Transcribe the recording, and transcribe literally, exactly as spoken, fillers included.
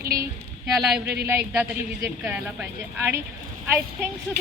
ह्या लायब्ररीला एकदा तरी व्हिजिट करायला पाहिजे आणि I think so.